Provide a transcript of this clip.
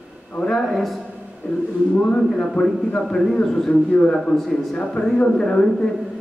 Ahora es el modo en que la política ha perdido su sentido de la conciencia, ha perdido enteramente.